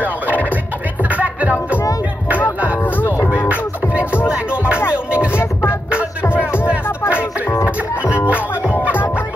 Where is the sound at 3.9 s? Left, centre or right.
Right.